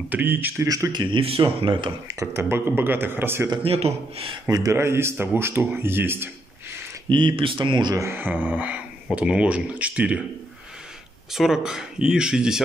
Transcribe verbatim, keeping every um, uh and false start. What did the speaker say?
три-четыре штуки, и все на этом. Как-то богатых расцветок нету. Выбирай из того, что есть. И плюс к тому же, вот он уложен четыре сорок и шестьдесят.